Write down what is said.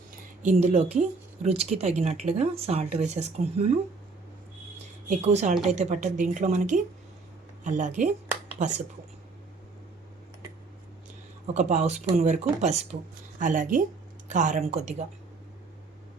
ఇందులోకి రుచికి తగినట్లుగా సాల్ట్ వేసేసుకుంటున్నాను. ఎక్కువ సాల్ట్ అయితే పట్టదు దీంట్లో మనకి. అలాగే పసుపు ఒక పావు స్పూన్ వరకు పసుపు, అలాగే కారం కొద్దిగా.